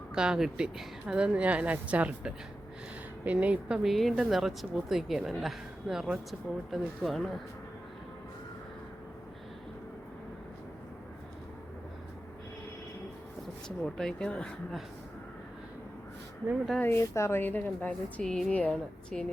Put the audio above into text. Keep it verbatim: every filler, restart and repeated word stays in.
കാ കിട്ടി. അത് ഞാൻ അച്ചാറിട്ട്. പിന്നെ ഇപ്പം വീണ്ടും നിറച്ച് പൂത്ത് നിൽക്കുകയാണ്. നിറച്ച് പൂവിട്ട് നിൽക്കുവാണ്. നിറച്ച് പൂട്ട് നിൽക്കണം. പിന്നെ ഇവിടെ ഈ തറയിൽ കണ്ടാൽ ചീനിയാണ്. ചീനി.